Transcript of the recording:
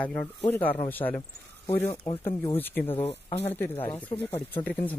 Background ഒരു കാരണവശാലും ഒട്ടും യോജിക്കുന്നതോ അങ്ങനത്തെ ഒരു ഇതായിരിക്കും. റൂമിൽ പഠിച്ചുകൊണ്ടിരിക്കുന്ന.